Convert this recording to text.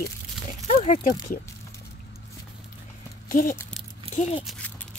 Oh, her so cute. Get it. Get it.